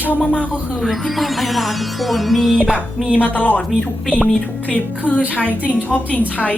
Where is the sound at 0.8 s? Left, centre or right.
Centre.